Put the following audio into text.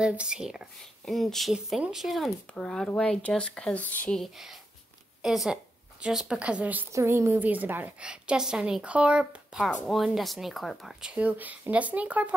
Lives here, and she thinks she's on Broadway just because she isn't, just because there's three movies about her. Destiny Corp Part 1, Destiny Corp Part 2, and Destiny Corp.